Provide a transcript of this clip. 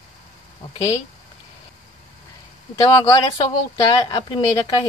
Ok? Então agora é só voltar à primeira carreira.